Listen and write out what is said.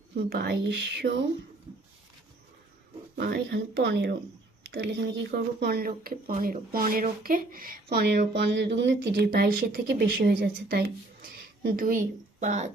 2200 আর এখানে 15। তাহলে এখানে কী করবো? 15কে 15, 15কে 15, 15 দুগুণে 30, 22-এর থেকে বেশি হয়ে যাচ্ছে, তাই 2 5।